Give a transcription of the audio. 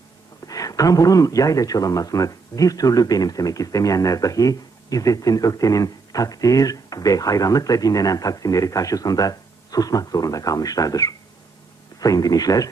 Tamburun yayla çalınmasını bir türlü benimsemek istemeyenler dahi İzzettin Ökten'in takdir ve hayranlıkla dinlenen taksimleri karşısında susmak zorunda kalmışlardır. Sayın dinleyiciler,